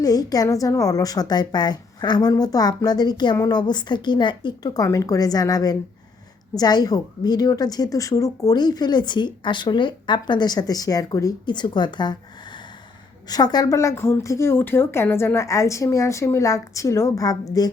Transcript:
কেন যেন অলসতায় পায়। আমার মতো আপনাদের কি এমন অবস্থা কি না একটু কমেন্ট করে জানাবেন। যাই হোক, ভিডিওটা যেহেতু শুরু করেই ফেলেছি, আসলে আপনাদের সাথে শেয়ার করি কিছু কথা। সকালবেলা ঘুম থেকে উঠেও কেন যেন আলসেমি আলসেমি লাগছিল, ভাব।